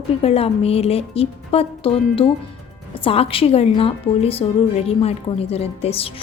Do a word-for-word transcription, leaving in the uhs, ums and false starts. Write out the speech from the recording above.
ಆರೋಪಿಗಳ ಮೇಲೆ ಇಪ್ಪತ್ತೊಂದು ಸಾಕ್ಷಿಗಳನ್ನ ಪೊಲೀಸರು ರೆಡಿ ಮಾಡ್ಕೊಂಡಿದ್ದಾರಂತೆ.